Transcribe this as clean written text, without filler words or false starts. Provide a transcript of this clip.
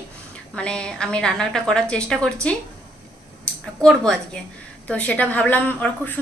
মানে আমি রান্নাটা করার চেষ্টা করছি, করবো আজকে। তো সেটা ভাবলাম ওরা খুব।